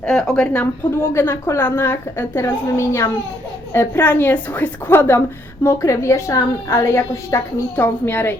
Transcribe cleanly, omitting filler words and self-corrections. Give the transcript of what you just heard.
Ogarnęłam podłogę na kolanach, teraz wymieniam pranie, suche składam, mokre wieszam, ale jakoś tak mi to w miarę.